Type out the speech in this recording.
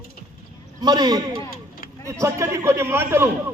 మరి ఈ చక్కటి కొన్ని మాటలు.